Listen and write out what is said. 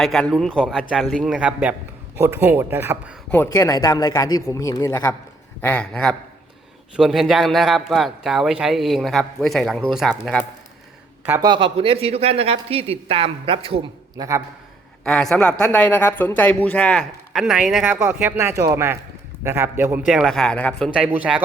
รายการลุ้นของอาจารย์ลิงนะครับ แบบโหดๆนะครับ โหดแค่ไหนตามรายการที่ผมเห็นนี่แหละครับนะครับ ส่วนแผ่นยางนะครับ ก็จะเอาไว้ใช้เองนะครับ ไว้ใส่หลังโทรศัพท์นะครับ ครับก็ขอบคุณ FC ทุกท่านนะครับ ที่ติดตามรับชมนะครับ สำหรับท่านใดนะครับ สนใจบูชาอันไหนนะครับ ก็แคปหน้าจอมานะครับ เดี๋ยวผมแจ้งราคานะครับ สนใจบูชา